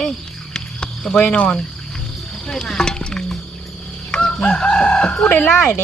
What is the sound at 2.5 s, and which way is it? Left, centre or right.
Speech, left.